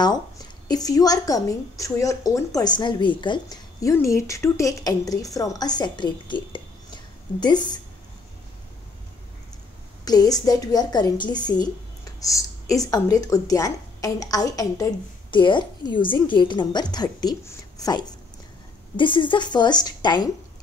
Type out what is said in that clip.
Now, if you are coming through your own personal vehicle, you need to take entry from a separate gate. This place that we are currently seeing is Amrit Udyan, and I entered there using gate number 35. This is the first time